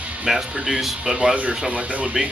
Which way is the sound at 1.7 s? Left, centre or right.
Right.